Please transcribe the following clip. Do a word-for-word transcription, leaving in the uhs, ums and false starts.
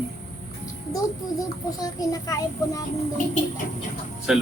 Doon po, doon po sa kinakain po namin doon po. Sa